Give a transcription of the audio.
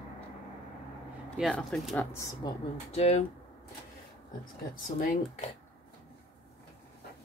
Yeah, I think that's what we'll do. Let's get some ink.